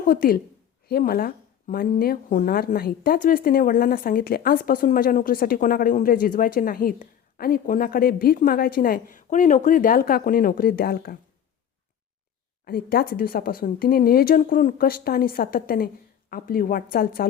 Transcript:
होतील हे मला मान्य होणार नाही. त्याच वेळेस तिने वडिलांना सांगितले, आजपासून माझ्या नोकरीसाठी कोणाकडे उंबरे झिजवायचे नाहीत आणि कोणाकडे भीक मागायची नाही. कोणी नोकरी द्याल का? कोणी नोकरी द्याल का? आणि त्याच दिवसापासून तिने नियोजन करून कष्ट आणि सातत्याने आपली वाटचाल चालू.